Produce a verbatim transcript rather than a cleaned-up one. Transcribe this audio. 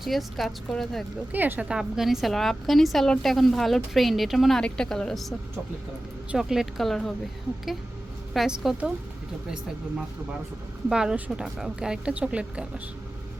Gorgeous কাজ করা থাকবে। ওকে, এর সাথে আফগানি সালোয়ার। আফগানি সালোয়ারটা এখন ভালো ট্রেন্ড। এটা মনে হয় আরেকটা কালার আছে। Chocolate colour. Chocolate colour হবে। ওকে, প্রাইস কত? এটা প্রাইস থাকবে মাত্র বারোশো টাকা। বারোশো টাকা। ওকে, আরেকটা চকলেট কালার।